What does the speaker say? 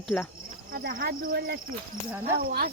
आता हात धुवायला लागते.